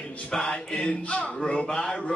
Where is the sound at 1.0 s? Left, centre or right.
Left.